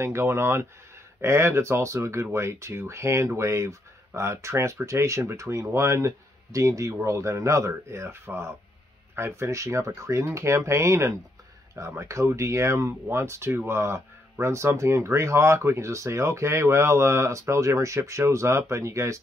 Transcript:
Going on. And it's also a good way to handwave transportation between one D&D world and another. If I'm finishing up a Krynn campaign and my co-DM wants to run something in Greyhawk, we can just say, okay, well, a Spelljammer ship shows up and you guys